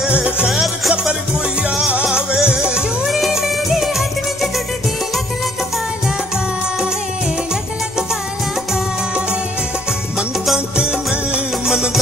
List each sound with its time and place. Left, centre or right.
0.1 s music: right
0.5 s music: centre
2.1 s music: centre
3.1 s music: centre
11.6 s music: centre